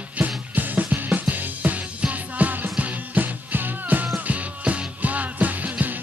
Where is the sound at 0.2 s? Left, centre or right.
Right.